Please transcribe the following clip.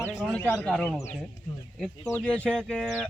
ત્રણ ચાર કારણો છે. એક તો જે છે કે